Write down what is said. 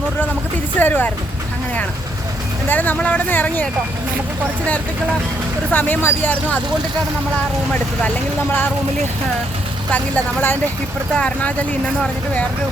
100 രൂപ നമുക്ക് തിരിച്ചു തരുമായിരുന്നു. അങ്ങനെയാണ്. എന്തായാലും നമ്മളവിടെ നിന്ന് ഇറങ്ങി കേട്ടോ. നമുക്ക് കുറച്ച് നേരത്തേക്കുള്ള ഒരു സമയം മതിയായിരുന്നു. അതുകൊണ്ടിട്ടാണ് നമ്മൾ ആ റൂം എടുത്തത്. അല്ലെങ്കിൽ നമ്മൾ ആ റൂമിൽ തങ്ങില്ല. നമ്മളതിന്റെ ഇപ്പുറത്തെ അരുണാചൽ ഇന്നെന്ന് പറഞ്ഞിട്ട് വേറൊരു